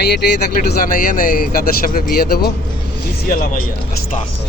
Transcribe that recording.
এটাই থাকলে একটু জানাইয়েন, এই কাদের সাহেবের বিয়ে দেবো। বিসিয়ালা মাইয়া। আস্তাগফিরুল্লাহ।